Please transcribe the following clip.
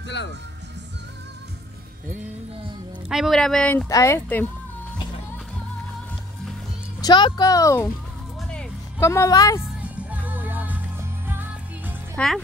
Ahí voy a ver a este. Choco, ¿cómo vas? ¿Ah?